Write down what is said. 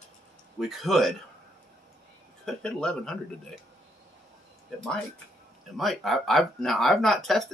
We could hit 1,100 today. It might. It might. I've not tested.